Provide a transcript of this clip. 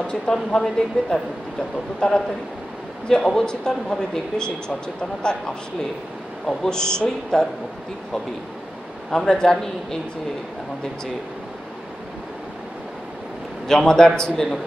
সচেতনভাবে দেখবে তার মুক্তিটা তত তাড়াতাড়ি, যে অবচেতনভাবে দেখবে সেই সচেতনতা আসলে অবশ্যই তার মুক্তি হবে। আমরা জানি এই যে আমাদের যে জমাদার ছিলেন।